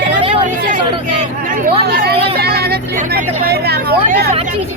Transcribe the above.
ஒரே ஒரு விஷயம் சொல்றேன் சார். ஓபிசி அடிச்சு.